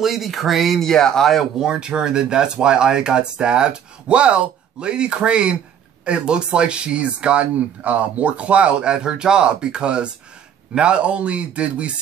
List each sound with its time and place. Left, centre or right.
0.0 s speech: centre
1.6 s speech: centre